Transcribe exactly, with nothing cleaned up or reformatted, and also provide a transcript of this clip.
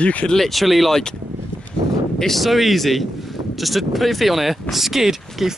You could literally like, it's so easy just to put your feet on here, skid, get your